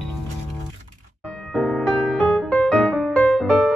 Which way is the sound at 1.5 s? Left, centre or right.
Centre.